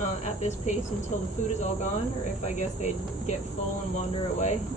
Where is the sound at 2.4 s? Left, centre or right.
Left.